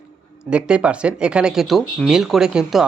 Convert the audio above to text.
দেখতেই পারছেন এখানে কিন্তু মিল করে কিন্তু।